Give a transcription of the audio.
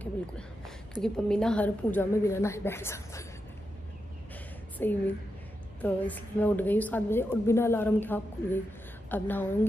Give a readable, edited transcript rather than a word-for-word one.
बिल्कुल, क्योंकि पम्मी ना हर पूजा में बिना नहाए बैठ जाता है सही में, तो इसलिए मैं उठ गई हूँ 7 बजे और बिना अलार्म के आँख खुल गई। अब नहाऊंगी।